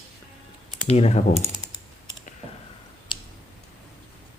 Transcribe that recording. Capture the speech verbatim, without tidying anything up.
นี่นะครับผม